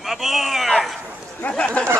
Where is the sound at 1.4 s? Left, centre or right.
Left.